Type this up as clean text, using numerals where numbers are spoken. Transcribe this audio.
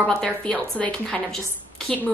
About their field so they can kind of just keep moving.